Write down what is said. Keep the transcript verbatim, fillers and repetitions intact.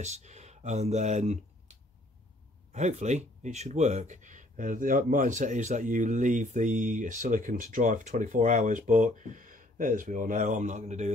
And then hopefully it should work. Uh, the mindset is that you leave the silicone to dry for twenty-four hours, but as we all know, I'm not gonna do